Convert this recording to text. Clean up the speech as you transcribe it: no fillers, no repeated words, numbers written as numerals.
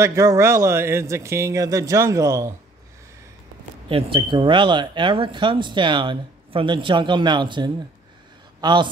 The gorilla is the king of the jungle. If the gorilla ever comes down from the jungle mountain, I'll